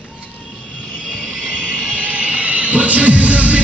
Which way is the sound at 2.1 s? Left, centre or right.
Right.